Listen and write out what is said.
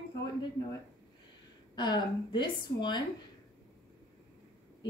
Poet and didn't know it. This one